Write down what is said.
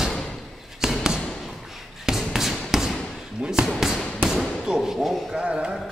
Muito, muito bom, caraca.